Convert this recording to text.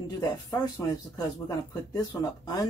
Do that first one is because we're going to put this one up under.